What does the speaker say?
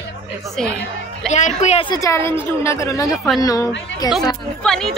Same यार, कोई ऐसा चैलेंज ढूंढना करो ना जो फन हो। कैसा? तो फनी।